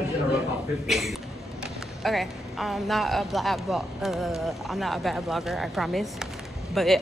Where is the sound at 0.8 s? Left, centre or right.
Centre.